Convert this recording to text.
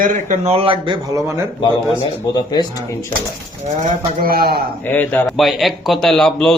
একটা নল লাগবে ভালো মানের। ভালো মানের বুদাপেস্ট ইনশাআল্লাহ। পাগলা। এই দাঁড়া ভাই, এক কথায় লাভ।